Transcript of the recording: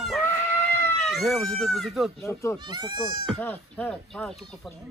He, vosotut, vosotut. Vosotut, vosotut. He, he, ha, kuku.